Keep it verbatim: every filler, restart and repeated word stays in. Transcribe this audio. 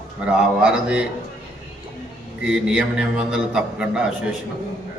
మరి ఆ వారధికి నియమ నిబంధనలు తప్పకుండా అసోసియేషన్.